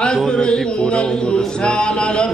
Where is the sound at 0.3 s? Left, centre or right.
Left.